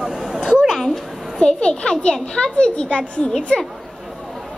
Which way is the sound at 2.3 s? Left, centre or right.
Left.